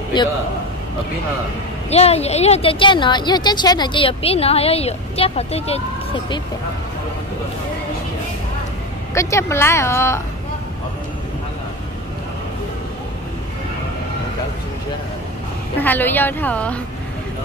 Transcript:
Giờ cha nó, giờ cha chết nó cha giờ biết nó, giờ cha khỏi tôi cha sẽ biết bộ. Có cha mà lại ờ. Hai lối giao thọ.